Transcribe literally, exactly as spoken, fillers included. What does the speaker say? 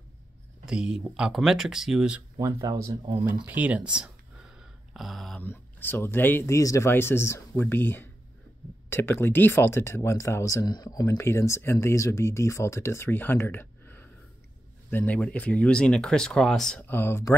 The Aquametrics use one thousand ohm impedance. Um, so they these devices would be typically defaulted to one thousand ohm impedance, and these would be defaulted to three hundred. Then they would, if you're using a crisscross of